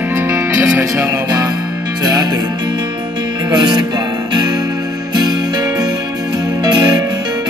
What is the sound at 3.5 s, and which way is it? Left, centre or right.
Music, right.